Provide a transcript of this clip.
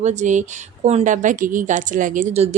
যে কোন ডাব্বায় কী কী গাছ লাগিয়েছে। যদি।